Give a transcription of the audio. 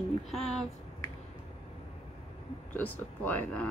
You have. Just apply that.